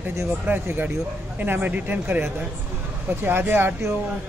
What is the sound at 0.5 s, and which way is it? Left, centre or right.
Speech, right.